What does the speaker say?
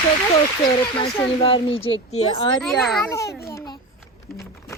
Çok korktu öğretmen seni vermeyecek diye. Arya. Al hediyeni.